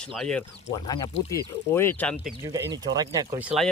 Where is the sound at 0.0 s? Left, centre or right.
Centre.